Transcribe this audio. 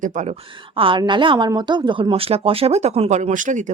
পারো। আর নালে আমার মতো যখন মশলা কষাবে তখন গরম মশলা দিতে।